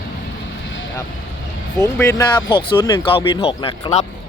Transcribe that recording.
ครับ ฝูงบินนะครับ 601 กองบิน 6 นะครับ